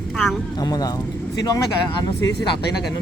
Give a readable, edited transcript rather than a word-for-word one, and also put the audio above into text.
Ang? Amo na, oh. Sino ang nag, ano, si tatay nag, ano,